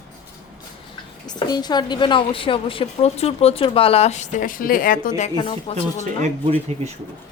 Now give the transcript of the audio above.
Screenshot দিবেন অবশ্যই অবশ্যই। প্রচুর প্রচুর বালা আসছে, আসলে এত দেখানো পসিবল না। এক ভরি থেকে শুরু।